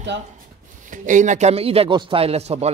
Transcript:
Én nekem idegosztály lesz a bal.